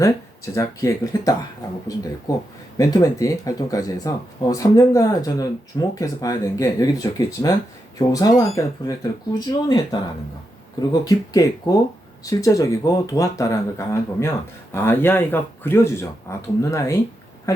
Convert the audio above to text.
제작 기획을 했다라고 보시면 되겠고, 멘토멘티 활동까지 해서 3년간 저는 주목해서 봐야 되는 게 여기도 적혀 있지만 교사와 함께하는 프로젝트를 꾸준히 했다라는 거, 그리고 깊게 있고 실제적이고 도왔다라는 걸 가만히 보면 아, 이 아이가 그려지죠. 아, 돕는 아이.